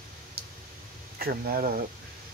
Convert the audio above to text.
Trim that up.